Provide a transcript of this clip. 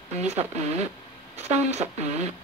25、35。